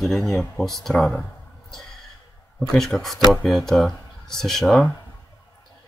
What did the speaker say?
Деление по странам. Ну, конечно, как в топе это США.